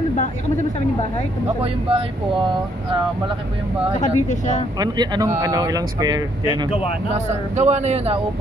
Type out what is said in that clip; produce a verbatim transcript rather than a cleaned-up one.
Ano ba? Eh, kamusta mo sa amin yung bahay? Kamusta? Opo, yung bahay po, ah, ah, malaki po yung bahay. Sa Cavite siya. Ano, anong, Ah, ano, ilang square? Yan, Gawa na or Nasa, gawa na yun, ah, upa.